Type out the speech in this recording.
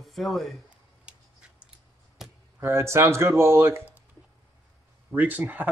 Philly. All right, sounds good, Wolick. Wreak some